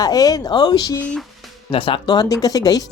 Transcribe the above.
Oh she! Nasaktuhan din kasi guys.